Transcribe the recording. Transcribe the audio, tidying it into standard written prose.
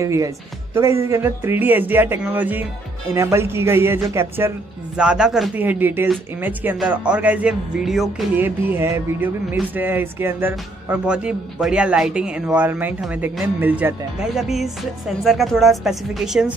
Guys. तो guys इसके अंदर 3D HDR technology enable की गई है जो कैप्चर ज़्यादा करती है डिटेल्स इमेज के अंदर। और गाइस ये वीडियो के लिए भी है, वीडियो भी मिक्स्ड है इसके अंदर और बहुत ही बढ़िया लाइटिंग एनवायरनमेंट हमें देखने मिल जाता है। गाइस अभी इस सेंसर का थोड़ा स्पेसिफिकेशंस।